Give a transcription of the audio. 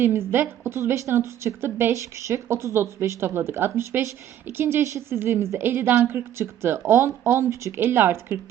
35'ten 30 çıktı 5 küçük 30 35 topladık 65. İkinci eşitsizliğimizde 50'den 40 çıktı 10, 10 küçük 50 artı 40.